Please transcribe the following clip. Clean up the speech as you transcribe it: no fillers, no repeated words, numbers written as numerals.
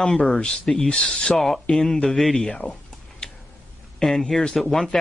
Numbers that you saw in the video. And here's the